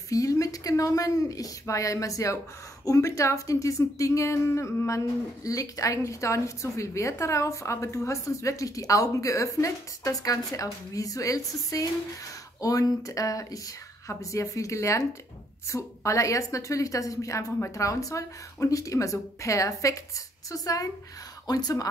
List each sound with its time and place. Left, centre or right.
0.1 s a woman's voice: left